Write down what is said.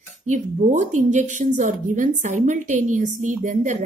If both injections are given simultaneously, then the